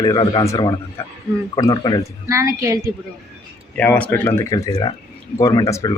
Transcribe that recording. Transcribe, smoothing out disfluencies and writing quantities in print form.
ಹೇಳಿದ್ರು, ಅದಕ್ಕೆ ಆನ್ಸರ್ ಮಾಡೋಣ ಅಂತ. ಕೊಡು, ನೋಡ್ಕೊಂಡು ಹೇಳ್ತೀನಿ. ನಾನೇ ಕೇಳ್ತಿ ಬಿಡು. ಯಾವ ಹಾಸ್ಪಿಟ್ಲ್ ಅಂತ ಕೇಳ್ತಿದ್ದೀರಾ? Government hospital.